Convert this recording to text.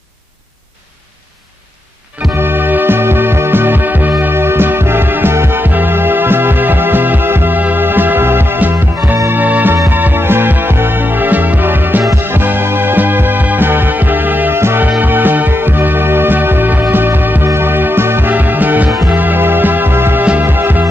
(no speech)